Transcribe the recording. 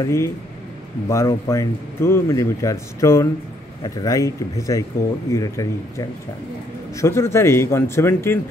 12.2 millimeter stone at right vesico ureteric junction. 17 তারিখ, on 17.